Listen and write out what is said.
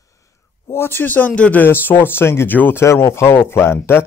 What is under the Svartsengi geothermal power plant? That